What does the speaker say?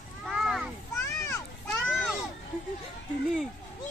Tini.